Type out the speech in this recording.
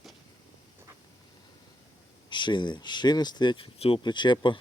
Шини. Шини стоять у цього причепа.